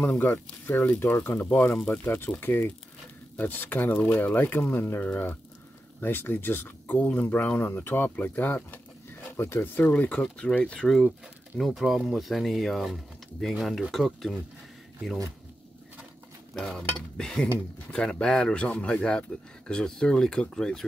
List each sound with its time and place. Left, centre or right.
0.0 s speech: left
11.5 s speech: centre
16.5 s speech: centre